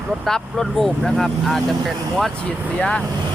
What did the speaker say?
รถดับรถวูบนะครับ อาจจะเป็นหัวฉีดเสีย